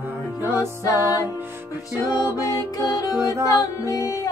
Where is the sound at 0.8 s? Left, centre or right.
Left.